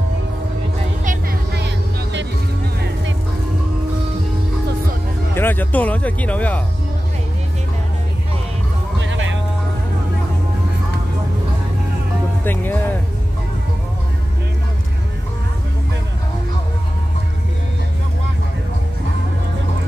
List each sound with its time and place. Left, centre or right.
1.0 s music: right
5.3 s speech: centre
9.0 s music: right
12.4 s music: centre